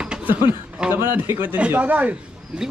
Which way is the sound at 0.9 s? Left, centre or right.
Right.